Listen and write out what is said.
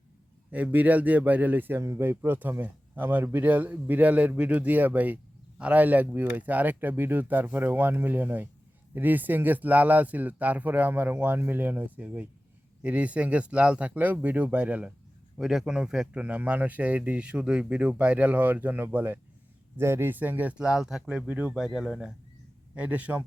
এই বিড়াল দিয়ে ভাইরাল হয়েছি আমি ভাই প্রথমে। আমার বিড়ালের ভিডিও দিয়ে ভাই 2.5 লাখ ভিউ হয়েছে। আরেকটা ভিডিও তারপরে 1 মিলিয়ন হয়। রিচ এঙ্গেজ লাল ছিল, তারপরে আমার 1 মিলিয়ন হয়েছে ভাই। রিচ এঙ্গেজ লাল থাকলেও ভিডিও ভাইরাল হয়, ওইটা কোনো ফ্যাক্টর না। মানুষে এটি শুধুই ভিডিও ভাইরাল হওয়ার জন্য বলে যে রিচ এঙ্গেজ লাল থাকলে ভিডিও ভাইরাল হয় না, এটা।